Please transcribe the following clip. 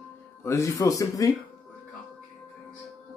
Does he feel sympathy? Would complicate things.